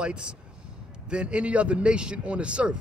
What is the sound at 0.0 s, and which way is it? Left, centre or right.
A man's voice, centre.